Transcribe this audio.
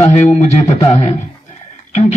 है वो मुझे पता है, क्योंकि।